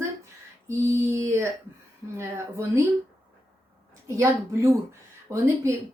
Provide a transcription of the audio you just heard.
І вони як блюр. Вони